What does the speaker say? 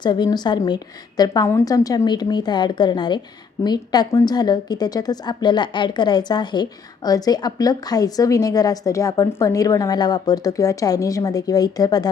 चवीनुसार मीठ. तर 0.75 चमचा मीठ मी इथं ॲड करणार आहे. मीठ टाकून झालं की त्याच्यातच आपल्याला ॲड करायचं आहे जे आपलं खायचं विनेगर असतं, जे आपण पनीर बनवायला वापरतो किंवा चायनीजमध्ये किंवा इतर पदार्थ.